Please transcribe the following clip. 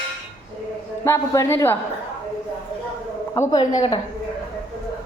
വാ അപ്പൂപ്പ, എഴുന്നേറ്റ് വാ. അപ്പൂപ്പ എഴുന്നേക്കട്ടെ.